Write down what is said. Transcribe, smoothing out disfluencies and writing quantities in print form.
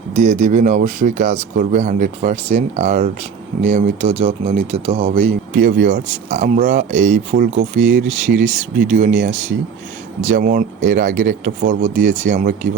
দিয়ে দিবেন, অবশ্যই কাজ করবে 100%। আর নিয়মিত যত্ন নিতে তো হবেই। প্রিয় ভিউয়ার্স, আমরা এই ফুলকপির সিরিজ ভিডিও নিয়ে আসি। যেমন এর আগের একটা পর্ব দিয়েছি আমরা।